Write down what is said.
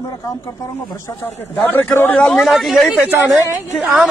मेरा काम करता रहूंगा भ्रष्टाचार के। डॉक्टर किरोड़ी लाल मीणा की यही पहचान है कि आम।